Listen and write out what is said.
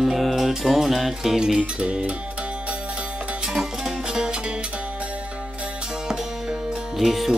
Ton intimité. Dissous.